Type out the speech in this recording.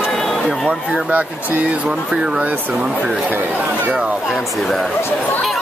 You have one for your mac and cheese, one for your rice, and one for your cake. You're all fancy there.